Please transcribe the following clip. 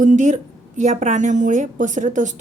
उंदीर या प्राण्यामुळे पसरत असतो.